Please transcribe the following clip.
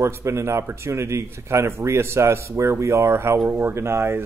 Work's been an opportunity to kind of reassess where we are, how we're organized.